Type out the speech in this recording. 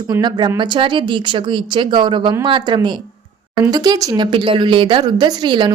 బ్రహ్మచర్య దీక్షకు ఇచ్చే గౌరవం మాత్రమే. అందుకే చిన్నపిల్లలు లేదా వృద్ధ స్త్రీలను.